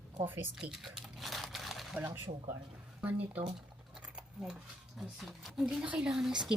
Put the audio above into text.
Coffee stick. Walang sugar. Man nito. Let me see. Hindi na kailangan ng skin.